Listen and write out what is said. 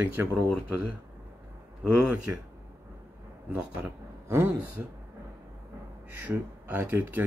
Birov uribdida. "O aka", bundoq qarab, "Ha" desa, shu aytayotgan.